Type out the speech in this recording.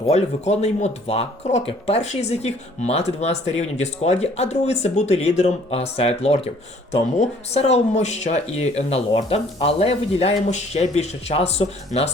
Роль виконуємо два кроки. Перший з яких мати 12 рівень в Діскорді, а другий — це бути лідером серед лордів. Тому все робимо, що і на лорда, але виділяємо ще більше часу на